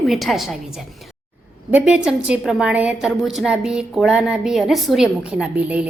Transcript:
મીઠાશ આવી જાય. બે બે ચમચી પ્રમાણે તરબૂચના બી, કોળાના બી અને સૂર્યમુખીના બી લઈ.